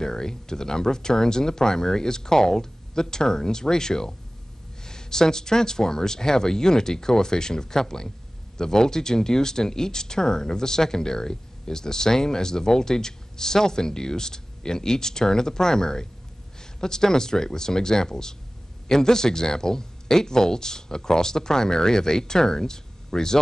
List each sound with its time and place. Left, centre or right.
0.0 s speech: centre